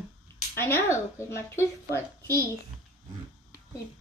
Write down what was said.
I know, because my two front teeth is